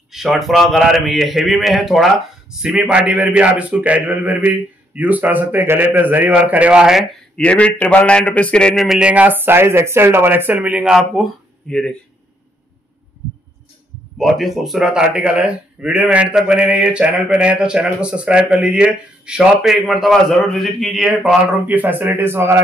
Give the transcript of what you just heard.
Short frock गरारे में, ये हेवी में है थोड़ा, semi party wear भी आप इसको कैजुअल वेयर भी यूज कर सकते हैं। गले पे जरी वर्क करे हुआ है। ये भी 999 रुपीज की रेंज में मिलेगा। Size XL XXL मिलेगा आपको। ये देखिए, बहुत ही खूबसूरत आर्टिकल है। वीडियो में एंड तक बने रहिए। चैनल पे नए हैं तो चैनल को सब्सक्राइब कर लीजिए। शॉप पे एक मरतबा जरूर विजिट कीजिए। ट्रायल रूम की फैसिलिटीज वगैरह।